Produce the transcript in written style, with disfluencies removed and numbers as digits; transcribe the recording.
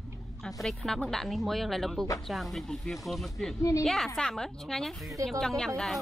អាត្រីខ្នប់ហ្នឹងដាក់នេះមួយកន្លែងលោកពូគាត់ចង់ ទិញពងទាកូនមកទៀត យ៉ាសាកមើលឆ្ងាញ់ខ្ញុំចង់ញ៉ាំដែរ។